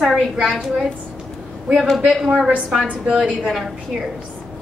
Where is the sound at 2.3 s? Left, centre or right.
Centre.